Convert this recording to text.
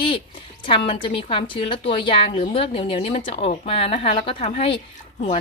ชำมันจะมีความชื้นและตัวยางหรือเมือกเหนียวๆนี่มันจะออกมานะคะ แล้วก็ทำให้หัว